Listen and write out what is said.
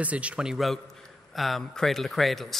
Envisaged when he wrote Cradle to Cradle.